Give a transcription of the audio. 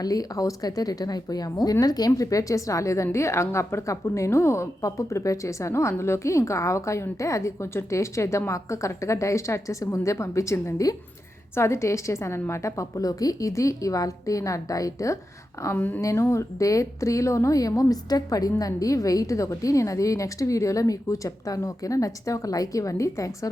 మళ్ళీ హౌస్కి అయితే రిటర్న్ అయిపోయాము. డిన్నర్కి ఏం ప్రిపేర్ చేసి రాలేదండి. అప్పటికప్పుడు నేను పప్పు ప్రిపేర్ చేశాను. అందులోకి ఇంకా ఆవకాయ ఉంటే అది కొంచెం టేస్ట్ చేద్దాం, మా అక్క కరెక్ట్గా డైట్ స్టార్ట్ చేసే ముందే పంపించిందండి. సో అది టేస్ట్ చేశాను అనమాట పప్పులోకి. ఇది ఇవాళ నా డైట్. నేను డే 3లోనో ఏమో మిస్టేక్ పడిందండి వెయిట్ది ఒకటి. నేను అది నెక్స్ట్ వీడియోలో మీకు చెప్తాను, ఓకేనా? నచ్చితే ఒక లైక్ ఇవ్వండి. Thanks for.